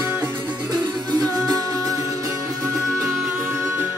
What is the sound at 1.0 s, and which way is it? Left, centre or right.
Music, right.